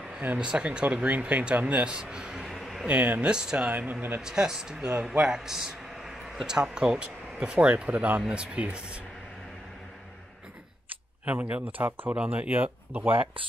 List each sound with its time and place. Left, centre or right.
0.4 s speech: centre
2.9 s speech: centre
4.2 s a man's voice: centre
11.2 s speech: centre